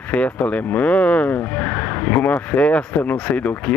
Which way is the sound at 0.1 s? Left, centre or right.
Left.